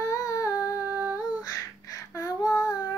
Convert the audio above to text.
I want.